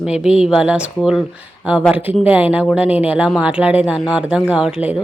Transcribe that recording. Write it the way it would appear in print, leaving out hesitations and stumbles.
Maybe ఇవాళ school working day అయినా కూడా నేను ఎలా మాట్లాడేదాన్నో అర్థం కావట్లేదు.